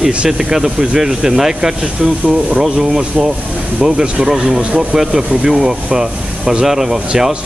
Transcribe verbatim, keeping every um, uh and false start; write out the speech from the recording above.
И все така да произвеждате най-качественото розово масло, българско розово масло, което е пробило в пазара в цял.